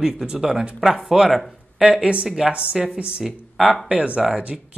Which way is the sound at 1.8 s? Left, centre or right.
Centre.